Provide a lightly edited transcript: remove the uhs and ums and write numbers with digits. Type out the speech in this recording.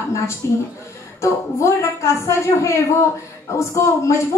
नाचती हैं। तो वो रक्कासा जो है वो उसको मजबूर।